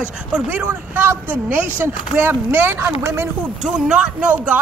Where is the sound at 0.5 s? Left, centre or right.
Right.